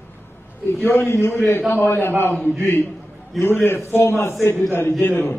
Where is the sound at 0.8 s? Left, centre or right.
Left.